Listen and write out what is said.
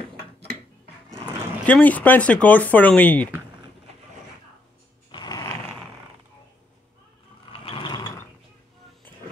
Jimmy Spencer goes for the lead.